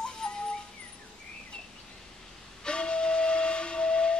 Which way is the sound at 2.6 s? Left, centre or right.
Left.